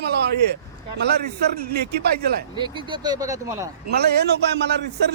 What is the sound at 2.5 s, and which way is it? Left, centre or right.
Speech, centre.